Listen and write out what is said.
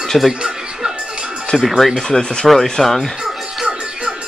To the greatness of this Swirly song.